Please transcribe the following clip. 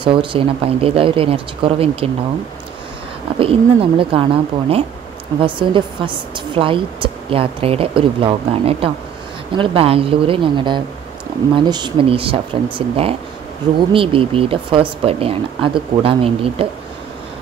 Over ചെയ്യണം. അപ്പോൾ അതിന്റേതായ ഒരു എനർജി കുറവ് എനിക്കുണ്ടാവും. അപ്പോൾ ഇന്ന് നമ്മൾ കാണാൻ പോണേ വസുവിന്റെ ഫസ്റ്റ് ഫ്ലൈറ്റ് യാത്രയുടെ ഒരു വ്ളോഗാണ് കേട്ടോ. ഞങ്ങൾ ബാംഗ്ലൂർ ഞങ്ങളുടെ മനുഷ് മനീഷ ഫ്രണ്ട്സിന്റെ റൂമി ബേബിയുടെ ഫസ്റ്റ് ബർത്ത്ഡേ ആണ്. അത് കൂടാൻ വേണ്ടിയിട്ട്.